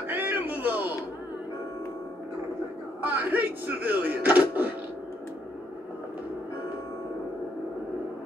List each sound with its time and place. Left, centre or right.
0.1 s music: right
3.0 s speech: right